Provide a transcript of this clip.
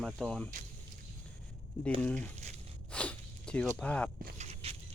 มาตอน ดิน ชีวภาพ